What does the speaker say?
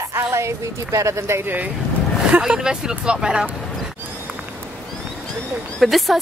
LA, we do better than they do. Our university looks a lot better. But this size.